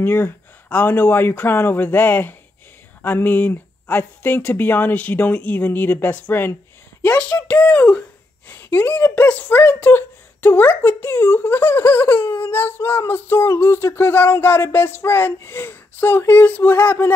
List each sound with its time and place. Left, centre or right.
0.0 s speech: left